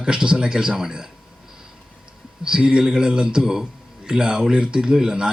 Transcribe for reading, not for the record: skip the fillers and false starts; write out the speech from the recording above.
ಸಾಕಷ್ಟು ಸಲ ಕೆಲಸ ಮಾಡಿದ್ದಾರೆ. ಸೀರಿಯಲ್ಗಳಲ್ಲಂತೂ ಇಲ್ಲ ಅವಳಿರ್ತಿದ್ಲು, ಇಲ್ಲ.